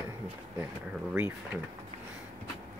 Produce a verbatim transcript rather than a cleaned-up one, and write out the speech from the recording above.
Reef.